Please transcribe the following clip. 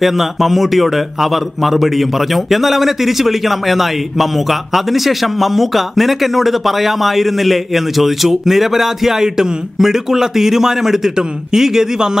എന്ന് മമ്മൂട്ടിയോട് അവർ മറുപടിയും പറഞ്ഞു. എന്നാൽ അവനെ തിരിച്ചു വിളിക്കണം എന്നായി മമ്മൂക്ക. അതിനുശേഷം മമ്മൂക്ക നിനക്കെന്നോടിത് പറയാമായിരുന്നില്ലേ എന്ന് ചോദിച്ചു. നിരപരാധിയായിട്ടും മിടുക്കുള്ള തീരുമാനമെടുത്തിട്ടും ഈ ഗതി വന്ന